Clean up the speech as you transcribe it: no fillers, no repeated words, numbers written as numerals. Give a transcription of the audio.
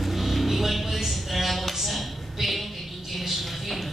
Igual puedes entrar a bolsa, pero que tú tienes una firma.